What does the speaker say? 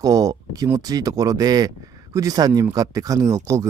構気持ちいいところで、富士山に向かってカヌーを漕ぐ。